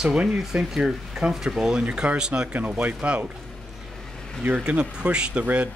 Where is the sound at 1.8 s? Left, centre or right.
Right.